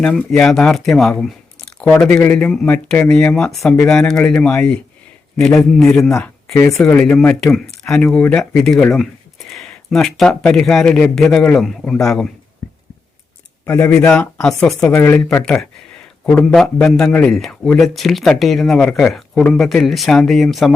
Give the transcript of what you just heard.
യാഥാർത്ഥ്യമാകും. കോടതികളിലും മറ്റ് നിയമ സംവിധാനങ്ങളിലുമായി നിലനിന്നിരുന്ന കേസുകളിലും മറ്റും അനുകൂല വിധികളും നഷ്ടപരിഹാര ലഭ്യതകളും ഉണ്ടാകും. പലവിധ അസ്വസ്ഥതകളിൽപ്പെട്ട് കുടുംബ ബന്ധങ്ങളിൽ ഉലച്ചിൽ തട്ടിയിരുന്നവർക്ക് കുടുംബത്തിൽ ശാന്തിയും.